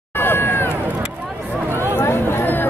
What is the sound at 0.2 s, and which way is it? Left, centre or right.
Run, left.